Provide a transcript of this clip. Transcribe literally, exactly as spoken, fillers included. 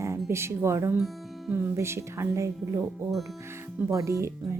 বেশি গরম, বেশি ঠান্ডা, এগুলো ওর বডি।